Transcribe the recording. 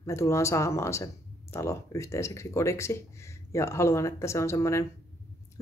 Me tullaan saamaan se talo yhteiseksi kodiksi. Ja haluan, että se on semmoinen.